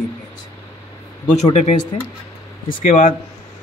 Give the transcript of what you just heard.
पेंच, दो छोटे पेंच थे। इसके बाद।